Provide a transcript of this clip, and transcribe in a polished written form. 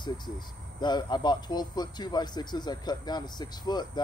6s. I bought 12-foot 2x6s. I cut down to 6 foot.